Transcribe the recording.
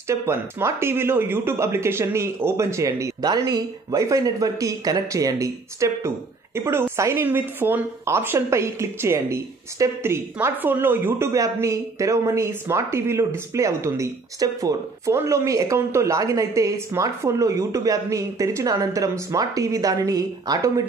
Step 1, smart టీవీలో YouTube application ని open చేయండి. దానిని వైఫై నెట్వర్క్ కి కనెక్ట్ చేయండి. స్టెప్ 2, ఇప్పుడు sign in with phone option pi click చేయండి. Step 3, smart phone లో యూట్యూబ్ యాప్ ని తెరవమని స్మార్ట్ టీవీలో డిస్ప్లే అవుతుంది. స్టెప్ 4, ఫోన్ లో మీ అకౌంట్ తో లాగిన్ అయితే స్మార్ట్ ఫోన్ లో యూట్యూబ్ యాప్ ని తెరిచిన అనంతరం స్మార్ట్ టీవీ దానిని ఆటోమేటిక్